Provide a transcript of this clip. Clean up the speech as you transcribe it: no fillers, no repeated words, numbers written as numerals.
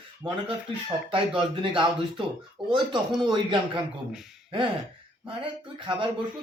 মনে কর তুই সপ্তাহে 10 দিনে গাও ধুইস তো, ওই তখন ওই গান খান কবু। হ্যাঁ, মানে তুই খাবার বসবো।